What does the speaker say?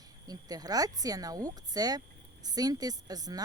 Інтеграція наук – це синтез знань.